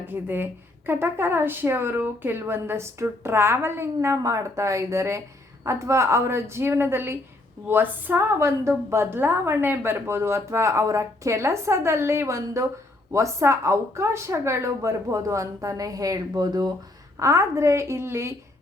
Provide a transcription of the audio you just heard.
ಆಗಿದೆ. ಕಟಕ ರಾಶಿಯವರು ಕೆಲವೊಂದಷ್ಟು ಟ್ರಾವೆಲಿಂಗ್ನ ಮಾಡ್ತಾ ಇದ್ದಾರೆ, ಅಥವಾ ಅವರ ಜೀವನದಲ್ಲಿ ಹೊಸ ಒಂದು ಬದಲಾವಣೆ ಬರ್ಬೋದು, ಅಥವಾ ಅವರ ಕೆಲಸದಲ್ಲಿ ಒಂದು ಹೊಸ ಅವಕಾಶಗಳು ಬರ್ಬೋದು ಅಂತಲೇ ಹೇಳ್ಬೋದು. ಆದರೆ ಇಲ್ಲಿ.